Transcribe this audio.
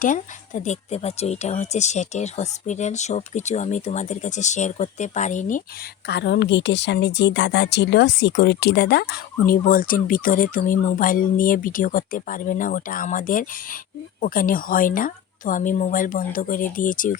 তো দেখতে পাচ্ছ এটা হচ্ছে সেটের হসপিটাল। সব কিছু আমি তোমাদের কাছে শেয়ার করতে পারিনি, কারণ গেটের সামনে যে দাদা ছিল, সিকিউরিটি দাদা, উনি বলছেন ভিতরে তুমি মোবাইল নিয়ে ভিডিও করতে পারবে না, ওটা আমাদের ওখানে হয় না। তো আমি মোবাইল বন্ধ করে দিয়েছি।